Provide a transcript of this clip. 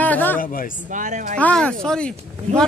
आया था। 12-22। हाँ सॉरी।